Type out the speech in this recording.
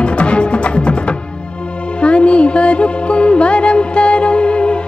அனைவருக்கும் வரம் தரும்.